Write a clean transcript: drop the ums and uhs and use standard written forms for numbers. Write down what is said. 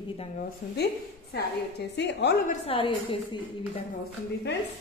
ఈ విధంగా వస్తుంది. శారీ వచ్చేసి ఆల్ ఓవర్ శారీ వచ్చేసి ఈ విధంగా వస్తుంది ఫ్రెండ్స్.